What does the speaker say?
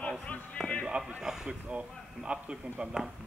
Außen, wenn du dich abdrückst auch, beim Abdrücken und beim Landen.